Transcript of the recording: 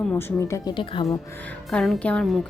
মৌসুমিটা কেটে খাবো, কারণ কি আমার মুখে।